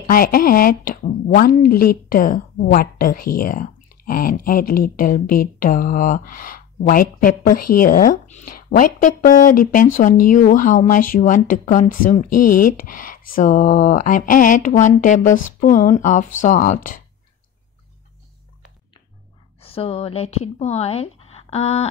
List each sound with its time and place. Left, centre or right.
0.0 s speech: left
19.6 s speech: left